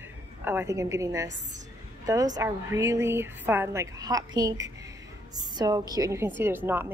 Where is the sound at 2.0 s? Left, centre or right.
Centre.